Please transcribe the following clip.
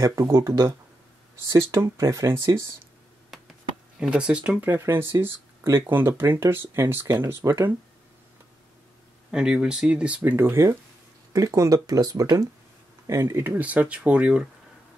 Have to go to the system preferences. In the system preferences, click on the printers and scanners button and you will see this window here. Click on the plus button and it will search for your